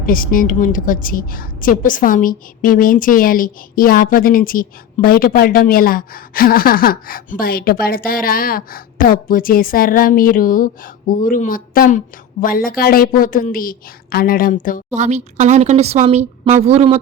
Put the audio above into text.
President ముందుకొచ్చి, చెప్పు స్వామి, మేమేం చేయాలి? ఈ ఆపద నుంచి బయటపడడం ఎలా? బయటపడతారా? తప్పు చేశారా మీరు, ఊరు మొత్తం వల్లకాడైపోతుంది అనడంతో, స్వామి అలా అనకండి స్వామి, మా ఊరు మొత్తం.